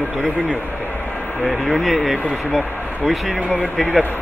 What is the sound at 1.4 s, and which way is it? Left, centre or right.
Speech, centre.